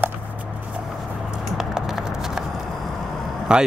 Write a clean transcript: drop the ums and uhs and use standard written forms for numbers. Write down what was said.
Hi.